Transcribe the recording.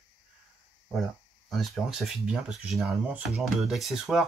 Voilà, en espérant que ça fitte bien, parce que généralement ce genre d'accessoires,